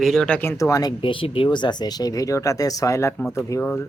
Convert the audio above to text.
ভিডিওটা কিন্তু অনেক বেশি ভিউজ আছে, সেই ভিডিওটাতে 6 লাখ মতো ভিউ।